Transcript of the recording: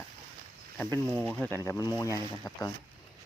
คันเป็นหมู่คือกันกับเป็นหมู่ใหญ่กันครับตอน